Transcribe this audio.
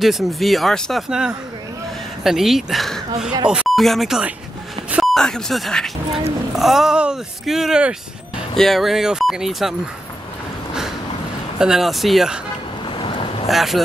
Do some VR stuff now and eat. Oh, we got McDelight. Fuck, I'm so tired. Oh, the scooters. Yeah, we're gonna go fucking eat something. And then I'll see ya after that.